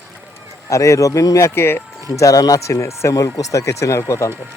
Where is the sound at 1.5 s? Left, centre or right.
Left.